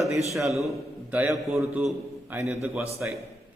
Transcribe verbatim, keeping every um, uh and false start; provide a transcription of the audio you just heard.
దేశాలు దయ కోరుతూ ఆయన యొద్దకు వస్తాయి.